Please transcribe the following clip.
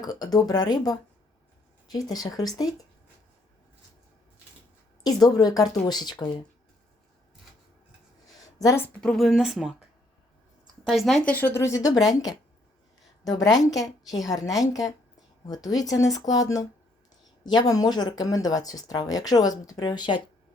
Добра риба. Чуєте, що хрустить? І з доброю картошечкою. Зараз спробуємо на смак. Та й знаєте що, друзі, добреньке. Добреньке, ще й гарненьке, готується нескладно. Я вам можу рекомендувати цю страву. Якщо вас будуть пригощати.